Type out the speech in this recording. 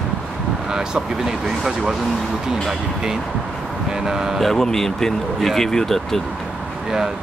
I stopped giving it to him because he wasn't looking like in pain. And Yeah, I won't be in pain. He gave you the Yeah.